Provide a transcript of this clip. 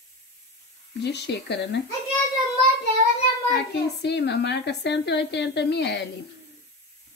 De xícara, né? Aqui em cima marca 180 ml.